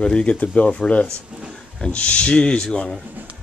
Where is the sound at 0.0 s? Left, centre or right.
Left.